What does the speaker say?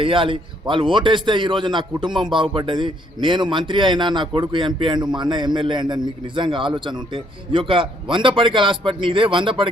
చేయాలి. వాళ్ళు ఓటేస్తే ఈరోజు నా కుటుంబం బాగుపడ్డది, నేను మంత్రి అయినా నా కొడుకు ఎంపీ అండ్ మా అన్న ఎమ్మెల్యే అండ్ అని మీకు నిజంగా ఆలోచన ఉంటే ఈ యొక్క 100 పడకల హాస్పిటల్ని ఇదే 100 పడకల.